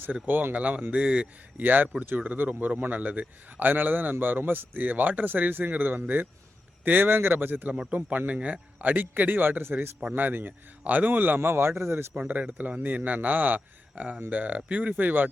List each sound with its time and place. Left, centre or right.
0.0 s speech: right
1.6 s a man's voice: right
7.7 s a man's voice: centre; by 11.3 s right
11.3 s a man's voice: right
12.3 s speech: right